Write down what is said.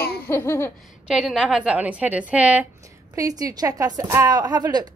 Jaden now has that on his head as hair. Please do check us out. Have a look.